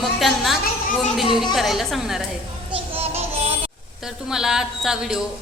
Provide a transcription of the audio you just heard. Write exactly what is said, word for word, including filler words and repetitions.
मग त्यांना home delivery करायला सांगणार आहे. तर तुम्हाला आजचा व्हिडिओ.